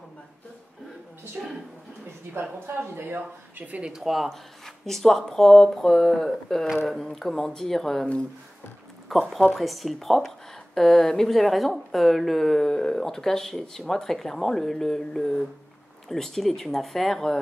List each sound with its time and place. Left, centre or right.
1.4 s speech: centre
2.6 s speech: right
3.8 s speech: centre
4.3 s speech: centre
9.1 s speech: centre